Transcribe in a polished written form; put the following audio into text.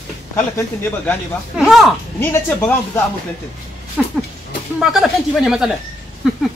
Kala fentin ne ba gane ba? Ha! Ni na ce brown za a mun fentin. Ba kala fenti bane matsalar.